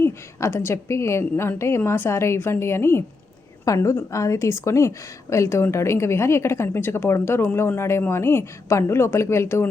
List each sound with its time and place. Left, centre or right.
0.0 s a woman's voice: left